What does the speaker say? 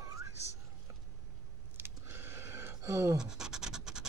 Oh.